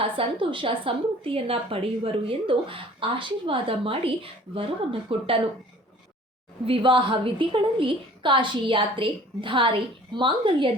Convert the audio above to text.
ಸಂತೋಷ ಸಮೃದ್ಧಿಯನ್ನ ಪಡೆಯುವರು ಎಂದು ಆಶೀರ್ವಾದ ಮಾಡಿ ವರವನ್ನು ಕೊಟ್ಟನು. ವಿವಾಹ ವಿಧಿಗಳಲ್ಲಿ ಕಾಶಿ ಯಾತ್ರೆ, ಧಾರೆ, ಮಾಂಗಲ್ಯ.